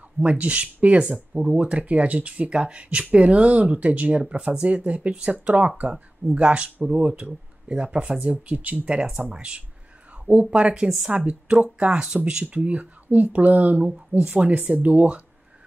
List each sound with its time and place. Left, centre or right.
0.2 s speech: right
12.5 s speech: right
13.8 s speech: centre
14.4 s speech: right